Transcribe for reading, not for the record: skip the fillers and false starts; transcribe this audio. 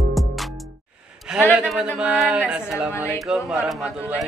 Halo teman-teman, assalamualaikum warahmatullahi.